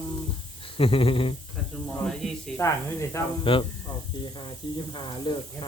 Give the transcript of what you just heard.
ชั่วโมงละ 20 สร้างนี่สิซ้ำ ครับ ออกตี 5 45 เลิก